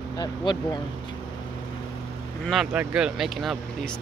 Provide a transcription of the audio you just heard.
At Woodbourne. I'm not that good at making up these